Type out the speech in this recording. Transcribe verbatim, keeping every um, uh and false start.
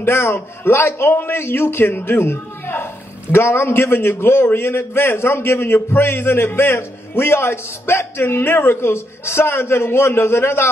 Down like only you can do. God, I'm giving you glory in advance. I'm giving you praise in advance. We are expecting miracles, signs, and wonders. And as I